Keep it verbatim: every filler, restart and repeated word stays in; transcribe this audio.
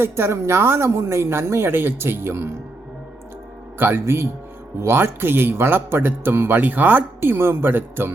தரும் ஞானம் உன்னை நன்மை அடையச் செய்யும். கல்வி வாழ்க்கையை வளப்படுத்தும், வழிகாட்டி மேம்படுத்தும்.